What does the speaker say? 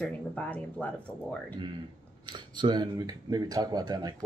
The body and blood of the Lord. So then we could maybe talk about that, like.